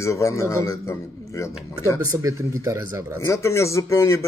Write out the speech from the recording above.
No ale tam wiadomo. Kto by sobie tym gitarę zawracał? Natomiast zupełnie.